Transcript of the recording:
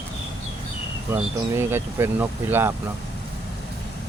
ส่วนตรงนี้ก็จะเป็นนกพิราบเนาะ